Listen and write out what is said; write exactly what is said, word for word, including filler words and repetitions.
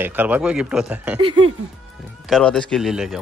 करवा कोई गिफ्ट होता है, करवा तो इसके लिए लेके।